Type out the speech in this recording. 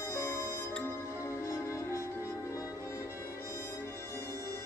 (no speech)